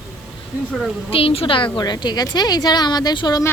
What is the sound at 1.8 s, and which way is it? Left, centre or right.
Speech, left.